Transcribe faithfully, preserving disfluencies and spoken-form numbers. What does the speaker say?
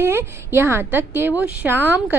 हैं, यहाँ तक कि वो शाम।